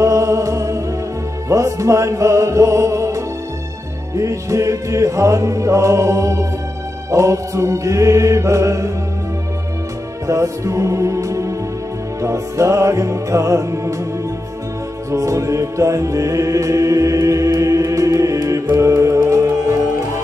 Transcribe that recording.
Was mein war doch, ich hielt die Hand auf, auch zum Geben, dass du das sagen kannst, so lebt dein Leben.